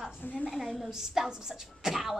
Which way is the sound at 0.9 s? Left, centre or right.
Centre.